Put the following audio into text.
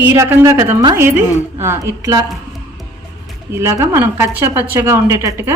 ఈ రకంగా కదమ్మా ఇది ఇట్లా ఇలాగా మనం కచ్చ పచ్చగా ఉండేటట్టుగా.